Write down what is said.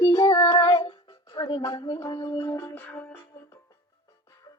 তোর নামে।